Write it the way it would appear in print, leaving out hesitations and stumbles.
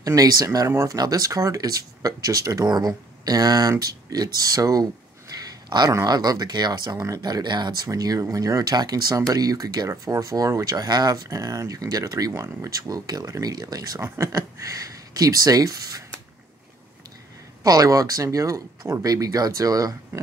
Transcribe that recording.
A Nascent Metamorph. Now this card is just adorable, and it's so, I don't know, I love the chaos element that it adds. When you're attacking somebody, you could get a 4/4, which I have, and you can get a 3/1, which will kill it immediately. So keep safe. Pollywog Symbiote, poor baby Godzilla.